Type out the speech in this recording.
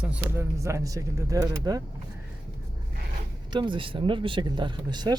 Sensörlerimiz de aynı şekilde devrede. Yaptığımız işlemler bu şekilde arkadaşlar.